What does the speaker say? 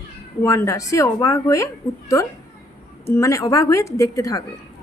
wonder, সে অবাক হয়ে উত্তর, মানে অবাক হয়ে দেখতে থাকলো।